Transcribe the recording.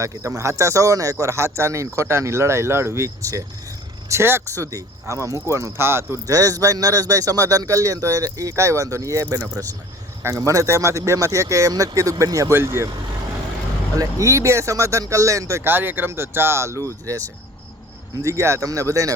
બાકી તમે સાચા છો ને, એકવાર સાચાની ને ખોટાની લડાઈ લડવી જ છે છેક સુધી. આમાં મૂકવાનું થા તું જયેશભાઈ નરેશભાઈ સમાધાન કરી લે ને તો એ કાંઈ વાંધો નહીં, એ બેનો પ્રશ્ન. કારણ કે મને તો એમાંથી બેમાંથી એક એમ નથી કીધું કે બન્યા બોલજે એમ. એટલે એ બે સમાધાન કરી લે ને તો કાર્યક્રમ તો ચાલુ જ રહેશે. સમજી ગયા? તમને બધાને.